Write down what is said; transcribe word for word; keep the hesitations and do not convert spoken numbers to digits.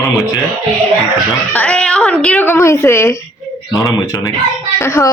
নরম হয়েছে মাংসটা। এই এখন কিরকম হয়েছে? নরম হয়েছে অনেক।